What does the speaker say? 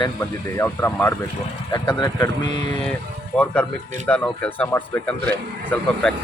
ಬಂದಿದೆ, ಯಾವ ಥರ ಮಾಡಬೇಕು. ಯಾಕಂದರೆ ಕಡಿಮೆ ಪೌರ ಕಾರ್ಮಿಕನಿಂದ ನಾವು ಕೆಲಸ ಮಾಡಿಸ್ಬೇಕಂದ್ರೆ ಸ್ವಲ್ಪ.